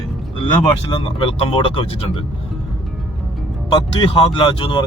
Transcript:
എല്ലാ ഭാഷയിലും welcome ബോർഡൊക്കെ വെച്ചിട്ടുണ്ട്. പത്വി ഹാദ് ലാജു എന്ന്.